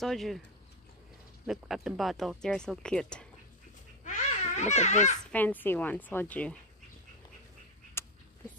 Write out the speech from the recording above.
Soju. Look at the bottles. They're so cute. Look at this fancy one, soju. This